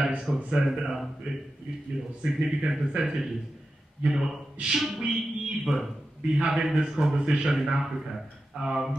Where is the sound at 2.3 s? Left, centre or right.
Centre.